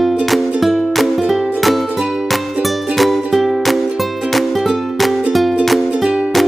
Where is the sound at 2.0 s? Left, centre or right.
Centre.